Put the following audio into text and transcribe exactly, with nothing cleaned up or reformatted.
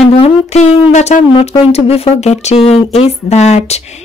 And one thing that I'm not going to be forgetting is that.